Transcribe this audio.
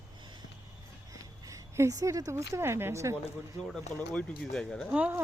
এই সাইডে তো বুঝতে পারি না। তুমি মনে করেছো ওটা কোনো ওইটুকুই জায়গা না? হ্যাঁ।